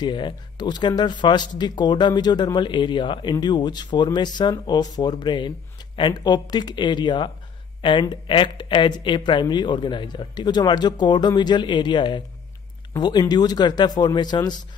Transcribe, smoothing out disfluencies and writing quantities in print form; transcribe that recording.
है तो उसके अंदर first the chordomesodermal area induce formation of forebrain and optic area and act as a primary organizer. ठीक है, जो हमारा जो कॉर्डोमीजियल एरिया है वो इंड्यूज करता है फॉर्मेशंस।